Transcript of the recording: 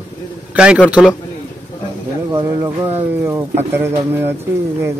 କାହିଁ କରିଥିଲ? ଗରିବ ଲୋକ, ଆଉ ପାଖରେ ଜମି ଅଛି।